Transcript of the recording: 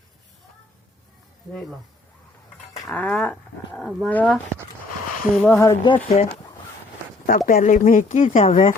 જોઈ લો, આ અમારો ચૂલો હળગે છે. તપેલી મૂકી છે હવે.